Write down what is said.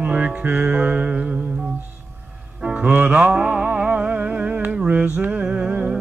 Kiss, could I resist?